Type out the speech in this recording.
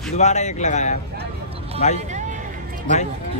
दोबारा एक लगाया भाई, भाई।